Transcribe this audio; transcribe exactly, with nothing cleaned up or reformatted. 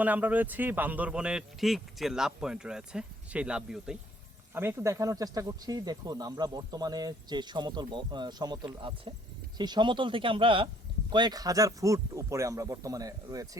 মানে আমরা রয়েছি বান্দরবনের ঠিক যে লাভ পয়েন্ট রয়েছে সেই লাভ ভিউতেই। আমি একটু দেখানোর চেষ্টা করছি। দেখুন, আমরা বর্তমানে যে সমতল ব- আহ, সমতল আছে সেই সমতল থেকে আমরা কয়েক হাজার ফুট উপরে আমরা বর্তমানে রয়েছি।